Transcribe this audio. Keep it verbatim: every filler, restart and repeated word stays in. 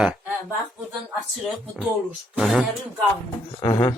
Hə, bax buradan açırıq, bu dolur. Burada nə bilim qavruruq. Aha.